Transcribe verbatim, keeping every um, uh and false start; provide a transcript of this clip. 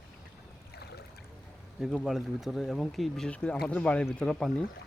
এগুলো বাড়ির ভিতরে এবং কি বিশেষ করে আমাদের বাড়ির ভিতরে পানি।